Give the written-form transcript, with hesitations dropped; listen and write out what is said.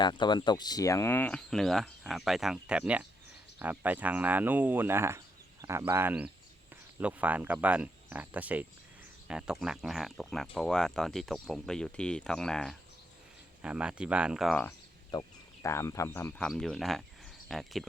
จากตะวันตกเฉียงเหนือไปทางแถบเนี้ย ไปทางนานู่นนะฮะ บ้าน ลูกฟานกับบ้านตะเสก ตกหนักนะฮะตกหนักเพราะว่าตอนที่ตกผมก็อยู่ที่ท้องนา มาที่บ้านก็ตกตามพำพำพำอยู่นะฮะคิด